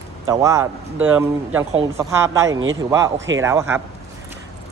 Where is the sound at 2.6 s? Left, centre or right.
Right.